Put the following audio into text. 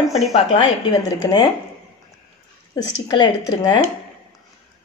பண்ணி பார்க்கலாம் எப்படி வந்திருக்குன்னு. ஸ்டிக்கெல்லாம் எடுத்துருங்க.